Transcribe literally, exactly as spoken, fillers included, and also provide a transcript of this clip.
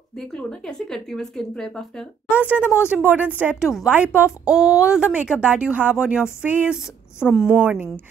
देख लो ना कैसे करती हूँ मैं skin prep after. First and the most important step, to wipe off all the makeup that you have on your face from morning.